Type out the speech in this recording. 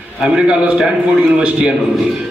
అమెరికాలో Stanford university అని ఉంది.